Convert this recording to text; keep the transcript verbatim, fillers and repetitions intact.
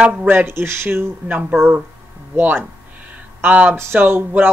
Read issue number one. Um, so what I'll